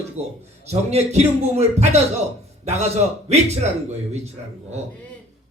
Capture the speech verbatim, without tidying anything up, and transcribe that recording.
가지고 성령의 기름 부음을 받아서 나가서 외치라는 거예요. 외치라는 거.